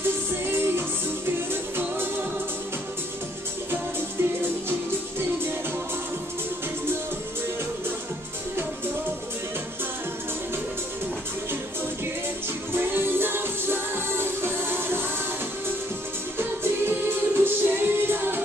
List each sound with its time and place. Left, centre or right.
0.5 s music: right
3.7 s music: right
12.7 s music: right
16.3 s music: right